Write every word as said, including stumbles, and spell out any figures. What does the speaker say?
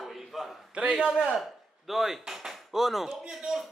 trei, doi, unu.